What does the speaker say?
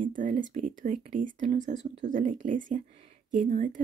Del Espíritu de Cristo en los asuntos de la Iglesia, lleno de